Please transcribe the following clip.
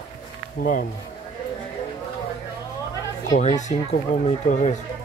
Vamos. Cogen 5 pomitos de eso.